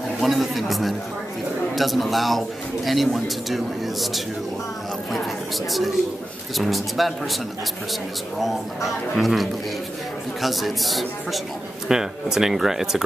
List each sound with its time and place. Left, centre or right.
0.2 s a man's voice: centre
8.4 s a man's voice: centre